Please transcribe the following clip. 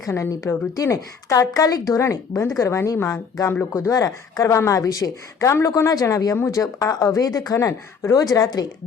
ખનનની પ્રવૃત્તિને તાત્કાલિક ધોરણે બંધ કરવાની માંગ ગામ લોકો દ્વારા કરવામાં આવી છે. ગામ લોકોના જણાવ્યા મુજબ, આ અવૈધ ખનન રોજ રાત્રે